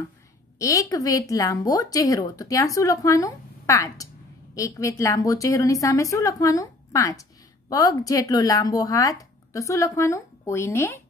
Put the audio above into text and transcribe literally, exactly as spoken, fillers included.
એક વેત લાંબો ચહેરો, તો ત્યાં શું લખવાનું? પાંચ. એક વેત લાંબો ચહેરોની સામે શું લખવાનું? પાંચ. પગ જેટલો લાંબો હાથ, તો શું લખવાનું? કોઈને.